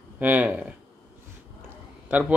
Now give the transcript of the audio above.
হ্যাঁ, তারপর।